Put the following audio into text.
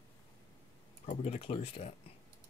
Probably going to close that.